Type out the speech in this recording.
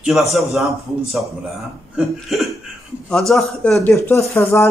Gilasa sənin pulunu satmır, hə? Ancaq deputat Fəzaili.